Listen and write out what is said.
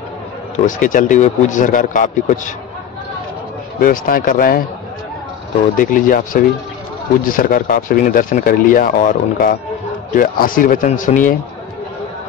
तो इसके चलते हुए पूज्य सरकार काफ़ी कुछ व्यवस्थाएं कर रहे हैं। तो देख लीजिए आप सभी, पूज्य सरकार का आप सभी ने दर्शन कर लिया और उनका जो आशीर्वचन सुनिए।